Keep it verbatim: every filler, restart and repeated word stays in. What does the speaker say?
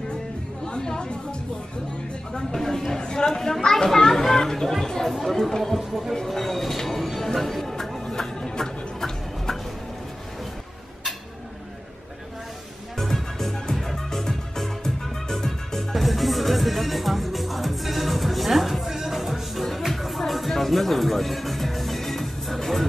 Kazma.